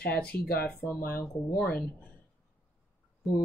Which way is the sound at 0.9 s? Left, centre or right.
Left.